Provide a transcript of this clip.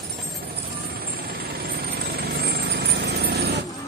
(no speech)